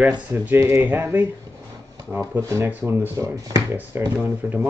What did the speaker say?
Congrats to J.A. Hatley. I'll put the next one in the story. You guys start joining for tomorrow.